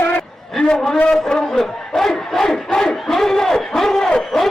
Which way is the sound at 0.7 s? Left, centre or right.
Left.